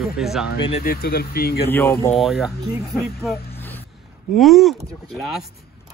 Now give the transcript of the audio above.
Pesante. Benedetto dal finger. Io boia. Kickflip. Last.